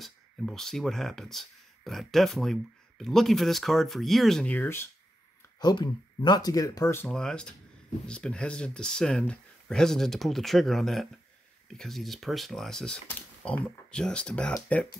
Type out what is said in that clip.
And we'll see what happens. But I've definitely been looking for this card for years and years, hoping not to get it personalized. I've just been hesitant to send or hesitant to pull the trigger on that because he just personalizes almost just about